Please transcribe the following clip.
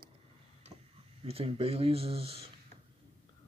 You think Bailey's is?